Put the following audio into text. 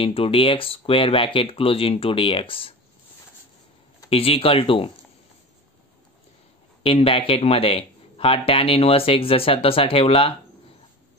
Into dx, square bracket close, into dx is equal to, in ब्रॅकेटमध्ये हा tan inverse x जसा तसा ठेवला.